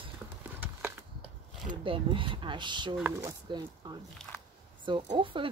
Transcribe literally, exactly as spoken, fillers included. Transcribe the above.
And then I show you what's going on. So hopefully.